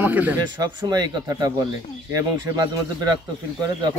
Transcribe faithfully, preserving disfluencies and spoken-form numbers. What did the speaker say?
সে সবসময় এই কথাটা বলে এবং সে মাঝে মাঝে বিরক্ত ফিল করে যখন।